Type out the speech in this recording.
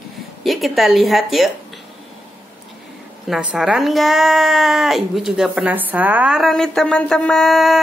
Yuk kita lihat yuk. Penasaran nggak? Ibu juga penasaran nih teman-teman.